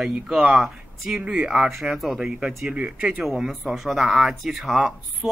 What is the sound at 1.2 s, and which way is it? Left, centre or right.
Speech, centre.